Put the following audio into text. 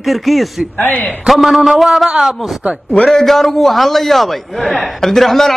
Fikirkiisi tomanuna waaba aamustay. Wareegga anugu waxaan la yaabay Cabdiraxmaan.